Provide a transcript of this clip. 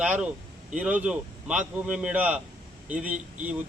Sir ఈరోజు మాకు మేము ఈడ ఇది ఈ.